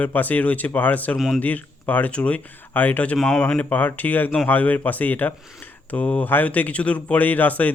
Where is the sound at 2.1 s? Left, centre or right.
Left.